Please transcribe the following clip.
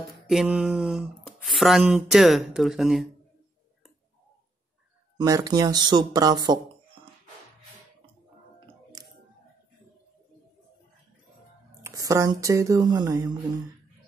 In France tulisannya. Mereknya Supravox. France itu mana ya mungkin?